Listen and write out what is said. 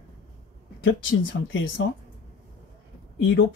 겹친 상태에서 이 로프.